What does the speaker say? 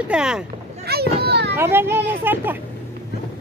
Salta. A ver, ya salta.